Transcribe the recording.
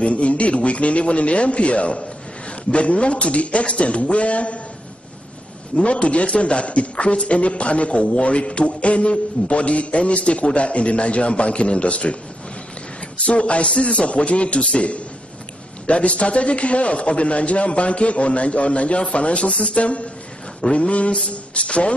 Indeed weakening even in the NPL, but not to the extent that it creates any panic or worry to anybody, any stakeholder in the Nigerian banking industry. So I see this opportunity to say that the strategic health of the Nigerian banking or Nigerian financial system remains strong.